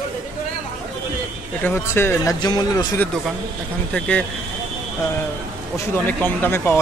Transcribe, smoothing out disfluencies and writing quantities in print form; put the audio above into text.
এটা হচ্ছে ন্যায্য মূল্যের ওষুধের দোকান। এখান থেকে ওষুধ অনেক কম দামে পাওয়া।